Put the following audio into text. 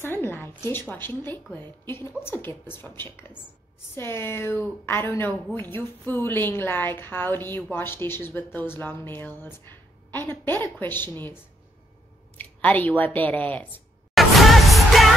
Sunlight dishwashing liquid. You can also get this from Checkers. So I don't know who you fooling, like how do you wash dishes with those long nails? And a better question is, how do you wipe that ass?